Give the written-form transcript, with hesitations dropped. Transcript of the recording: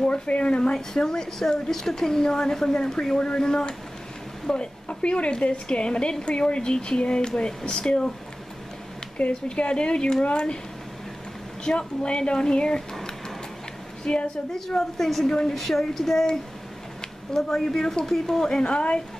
Warfare, and I might film it, so just depending on if I'm going to pre-order it or not. But I pre-ordered this game. I didn't pre-order GTA, but still. Because what you gotta do is you run, jump, land on here. So yeah, so these are all the things I'm going to show you today. I love all you beautiful people, and I